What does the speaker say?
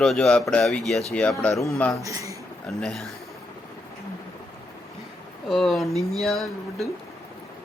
જો આપણે આવી ગયા છીએ આપણા રૂમમાં અને ઓ નિનિયા બધું.